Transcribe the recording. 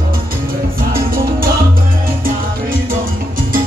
Ves al mundo precavido.